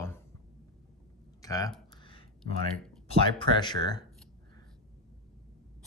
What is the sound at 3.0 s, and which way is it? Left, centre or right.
Speech, centre.